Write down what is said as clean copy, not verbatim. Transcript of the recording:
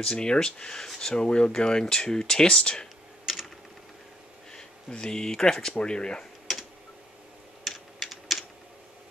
And errors. So we're going to test the graphics board area.